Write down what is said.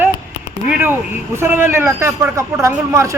వీడు ఈ ఉసరవెల్లి లెక్క ఎప్పటికప్పుడు రంగులు మార్చే.